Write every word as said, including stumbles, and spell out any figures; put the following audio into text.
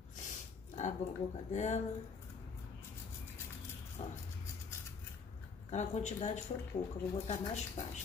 Abro a boca dela. Ó. Aquela quantidade foi pouca, vou botar mais pasta.